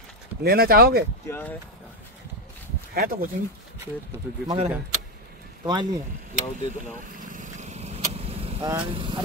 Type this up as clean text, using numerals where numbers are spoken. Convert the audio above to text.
लेना चाहोगे? क्या है? है तो कुछ नहीं, फिर तो फिर मगर है तुम्हारे लिए। लाओ दे दो, लाओ।